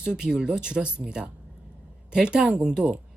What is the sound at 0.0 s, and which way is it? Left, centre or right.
A woman's voice, centre.